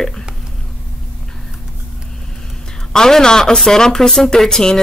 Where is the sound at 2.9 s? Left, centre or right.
Centre.